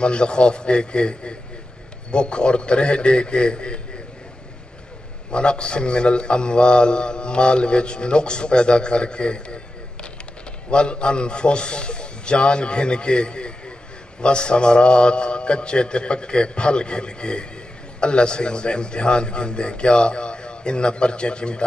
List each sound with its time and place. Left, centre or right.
0.0 s speech: left
5.3 s speech: left
10.7 s speech: left